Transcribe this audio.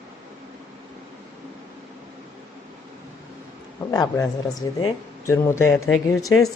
હવે આપણે સરસ રીતે ચૂરમું તૈયાર થઈ ગયું છે.